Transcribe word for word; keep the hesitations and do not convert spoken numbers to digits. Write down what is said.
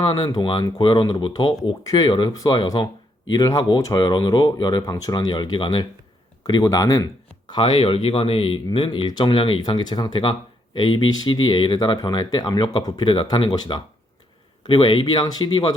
하는 동안 고열원으로부터 오큐의 열을 흡수하여서 일을 하고 저열원으로 열을 방출하는 열기관을, 그리고 나는 가의 열기관에 있는 일정량의 이상기체 상태가 A, B, C, D, A를 따라 변할 때 압력과 부피를 나타낸 것이다. 그리고 에이비랑 씨디 과정.